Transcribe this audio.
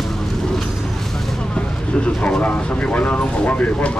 狮子头啦，啥物丸仔拢予我卖，我。